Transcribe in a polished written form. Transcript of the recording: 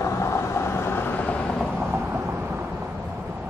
(no speech)